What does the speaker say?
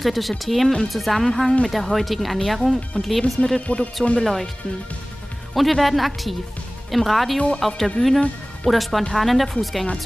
Kritische Themen im Zusammenhang mit der heutigen Ernährung und Lebensmittelproduktion beleuchten. Und wir werden aktiv, im Radio, auf der Bühne oder spontan in der Fußgängerzone.